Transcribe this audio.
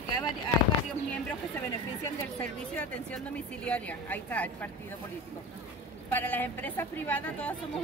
Hay varios miembros que se benefician del servicio de atención domiciliaria. Ahí está el partido político. Para las empresas privadas todas somos